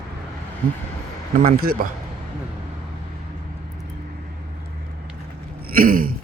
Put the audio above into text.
น้ำมันพืชบ่